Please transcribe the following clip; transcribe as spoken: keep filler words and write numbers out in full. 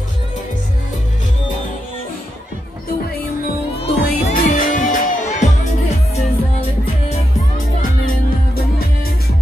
The way you move, the way you feel. One kiss is all it takes. Falling in love with me.